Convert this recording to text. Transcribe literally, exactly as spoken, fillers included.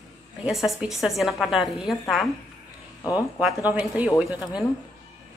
Peguei essas pizzazinhas na padaria, tá? Ó, quatro e noventa e oito, tá vendo?